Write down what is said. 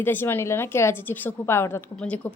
शिवानीला ना केळाचे चिप्स खूप आवडतात, खूप म्हणजे खूप.